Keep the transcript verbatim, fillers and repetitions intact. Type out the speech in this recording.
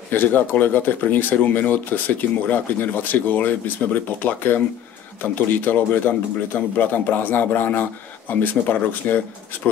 Jak říká kolega, těch prvních sedm minut Vsetín mohl dát klidně dva, tři góly, my jsme byli pod tlakem, tam to lítalo, byly tam, byly tam, byla tam prázdná brána a my jsme paradoxně.